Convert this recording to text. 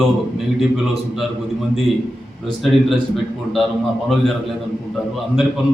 Negative fellows ఉంటారు, కొద్దిమంది vested interest పెట్టుకుంటారు, మా పనులు జరగలేదు అనుకుంటారు. అందరి పనులు.